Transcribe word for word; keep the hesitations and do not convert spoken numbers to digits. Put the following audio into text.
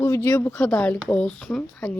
Bu video bu kadarlık olsun. Hani.